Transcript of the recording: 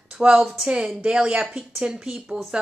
12, 10. Daily, I peak 10 people. So.